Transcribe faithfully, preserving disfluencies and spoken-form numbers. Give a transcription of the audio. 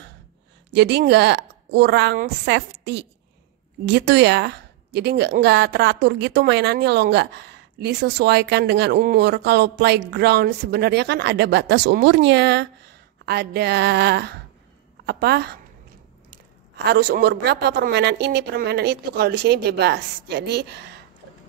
Jadi nggak kurang safety gitu ya. Jadi nggak nggak teratur gitu mainannya loh, nggak disesuaikan dengan umur. Kalau playground sebenarnya kan ada batas umurnya, ada apa, harus umur berapa permainan ini, permainan itu. Kalau di sini bebas. Jadi.